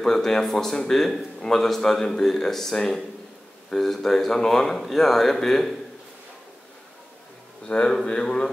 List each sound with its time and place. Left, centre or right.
0.0 s a man's voice: centre
7.6 s speech: centre